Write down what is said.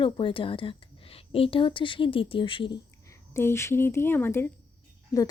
ওপরে যাওয়া যাক। এইটা হচ্ছে সেই দ্বিতীয় সিঁড়ি। তো এই সিঁড়ি দিয়ে আমাদের।